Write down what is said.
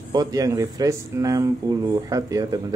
Spot yang refresh 60 Hz ya teman-teman.